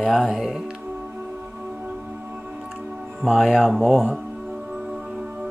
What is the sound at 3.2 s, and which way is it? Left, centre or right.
Speech, centre.